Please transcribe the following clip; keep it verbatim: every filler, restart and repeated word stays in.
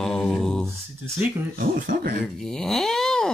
Oh, the secret. Oh, okay. Yeah.